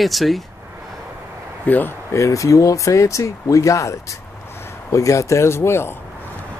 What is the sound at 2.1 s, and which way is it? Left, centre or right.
Speech, left.